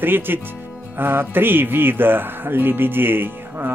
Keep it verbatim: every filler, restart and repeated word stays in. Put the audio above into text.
Встретить а, три вида лебедей.